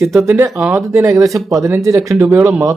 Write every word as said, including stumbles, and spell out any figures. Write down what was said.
ചിത്രത്തിന്റെ ആദ്യ ദിനം ഏകദേശം പതിനഞ്ച് ലക്ഷം രൂപയോളം.